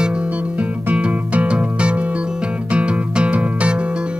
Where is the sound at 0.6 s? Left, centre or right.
Right.